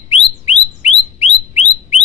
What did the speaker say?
(no speech)